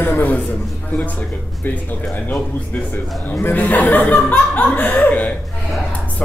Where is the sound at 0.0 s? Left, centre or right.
Left.